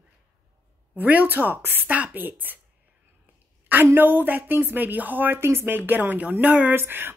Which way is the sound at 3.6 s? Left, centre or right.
Right.